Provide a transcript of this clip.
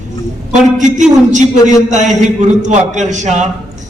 पण किती उंचीपर्यंत आहे हे गुरुत्वाकर्षण?